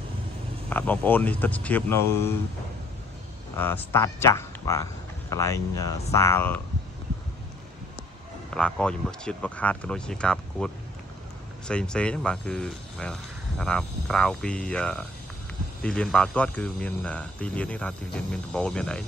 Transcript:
បាទបងប្អូននេះទិដ្ឋភាពនៅស្តាតចាស់បាទកន្លែងសាលកីឡាករជម្រើសជាតិវឹកហាត់ក៏ដូចជាការប្រកួតផ្សេងផ្សេងបាទគឺក្រៅពីទីលានបាល់ទាត់គឺមានទីលាននេះថាទីលានមានដំបូលមានអី។